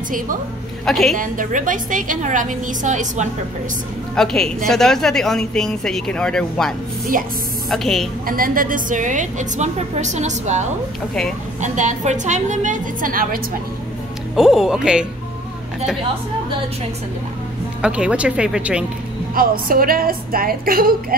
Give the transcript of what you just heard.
Table. Okay. And then the ribeye steak and harami miso is one per person. Okay, so those are the only things that you can order once. Yes. Okay. And then the dessert, it's one per person as well. Okay. And then for time limit, it's an hour 20. Oh, okay. And then we also have the drinks in the back. Okay, what's your favorite drink? Oh, sodas, Diet Coke,